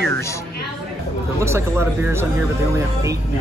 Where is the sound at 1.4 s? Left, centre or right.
Centre.